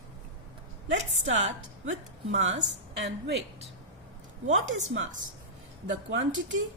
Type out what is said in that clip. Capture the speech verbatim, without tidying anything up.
Let's start with mass and weight. What is mass? The quantity